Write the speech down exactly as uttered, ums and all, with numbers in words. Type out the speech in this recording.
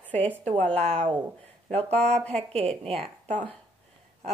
Face ตัวเรา แล้วก็แพ็กเกจเนี่ยต้อง